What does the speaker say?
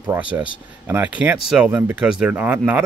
Process, and I can't sell them because they're not